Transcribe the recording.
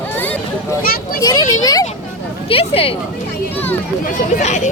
কে রে নিবে? কে সে?